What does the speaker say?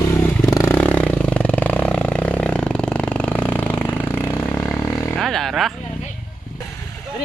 Ah, Lara.